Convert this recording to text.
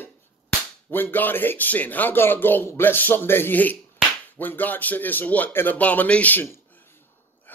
When God hates sin, how God gonna bless something that he hates? When God said it's a what? An abomination.